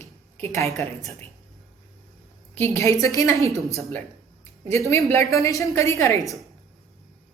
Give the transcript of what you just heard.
की काय करायचं ते, की घ्यायचं की नाही तुमचं ब्लड. म्हणजे तुम्ही ब्लड डोनेशन कधी करायचं?